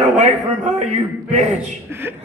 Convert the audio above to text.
Away from her, you bitch!